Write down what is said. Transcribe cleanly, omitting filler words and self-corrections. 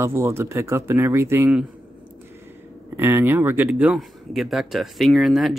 Level of the pickup and everything. And yeah, we're good to go. Get back to fingering that.